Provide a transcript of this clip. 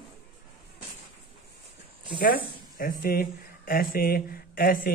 ठीक है, ऐसे ऐसे ऐसे।